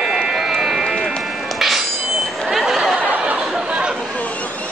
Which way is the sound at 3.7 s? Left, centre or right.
Right.